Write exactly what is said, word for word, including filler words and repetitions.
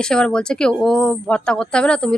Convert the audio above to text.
এসে আবার বলছে কি ও ভর্তা করতে হবে না, তুমি।